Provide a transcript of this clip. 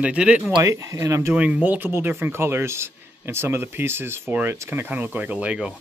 I did it in white, and I'm doing multiple different colors in some of the pieces for it. It's going to kind of look like a Lego.